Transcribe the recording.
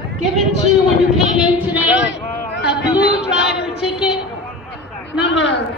Given to you when you came in today, a blue driver ticket number.